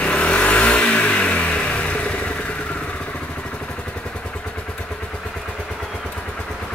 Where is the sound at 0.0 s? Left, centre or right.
Left.